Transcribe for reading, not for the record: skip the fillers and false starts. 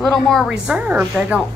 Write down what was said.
A little more reserved. I don't